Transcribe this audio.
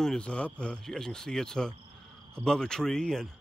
Is up. As you can see, it's above a tree, and